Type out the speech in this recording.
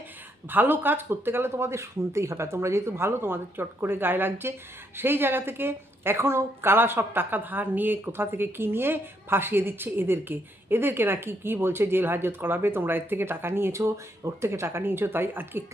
ভালো কাজ করতে গেলে তোমাদের শুনতেই হবে, তোমরা যেহেতু ভালো, তোমাদের চট করে গায়ে লাগছে। সেই জায়গা থেকে এখনও কারা সব টাকা ধার নিয়ে কোথা থেকে কী নিয়ে ফাঁসিয়ে দিচ্ছে এদেরকে। এদেরকে নাকি কী বলছে, জেল হাজত করাবে, তোমরা এর থেকে টাকা নিয়েছো, ওর থেকে টাকা নিয়েছো, তাই আজকে।